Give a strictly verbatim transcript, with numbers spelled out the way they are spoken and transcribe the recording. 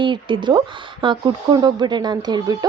ಇಟ್ಟಿದ್ರು, ಕುಡ್ಕೊಂಡು ಹೋಗ್ಬಿಡೋಣ ಅಂತ ಹೇಳ್ಬಿಟ್ಟು.